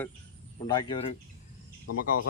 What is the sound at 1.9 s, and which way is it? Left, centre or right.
Speech, left.